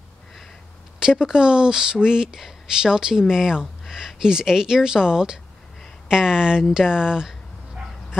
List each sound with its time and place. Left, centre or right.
0.9 s speech: centre
6.7 s dog: centre